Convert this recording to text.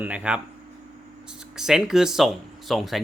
นะครับ send คือส่งส่งสัญ